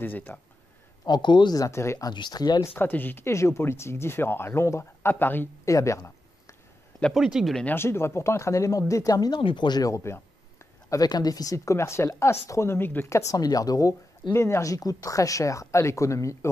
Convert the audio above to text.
Des États. En cause, des intérêts industriels, stratégiques et géopolitiques différents à Londres, à Paris et à Berlin. La politique de l'énergie devrait pourtant être un élément déterminant du projet européen. Avec un déficit commercial astronomique de 400 milliards d'euros, l'énergie coûte très cher à l'économie.